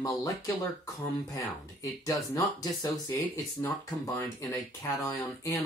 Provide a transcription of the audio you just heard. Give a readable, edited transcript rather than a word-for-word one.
Molecular compound. It does not dissociate. It's not combined in a cation-anion.